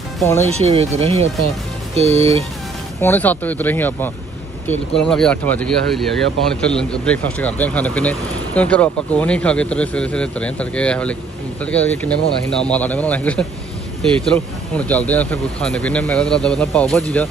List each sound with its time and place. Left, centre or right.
0.2 s speech: centre
0.5 s speech: right
3.0 s speech: centre